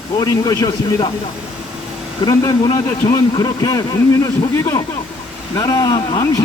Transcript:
벌인 것이었습니다. 그런데 문화재청은 그렇게 국민을 속이고 나라 망신.